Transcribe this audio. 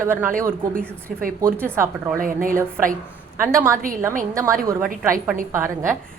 ஃப்ளவர்னாலே ஒரு கோபி 65 பொரிச்சு சாப்பிட்றோம்ல எண்ணெயில் ஃப்ரை, அந்த மாதிரி இல்லாமல் இந்த மாதிரி ஒரு வாட்டி ட்ரை பண்ணி பாருங்கள்.